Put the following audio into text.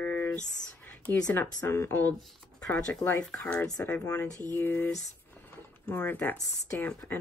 Using up some old Project Life cards that I've wanted to use. More of that Stamp.